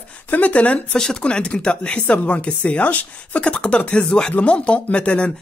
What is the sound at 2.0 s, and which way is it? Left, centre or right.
Speech, left.